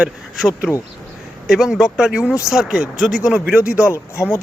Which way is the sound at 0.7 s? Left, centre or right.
Centre.